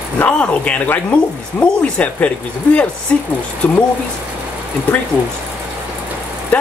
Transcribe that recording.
Non-organic, like movies. Movies have pedigrees. If you have sequels to movies and prequels,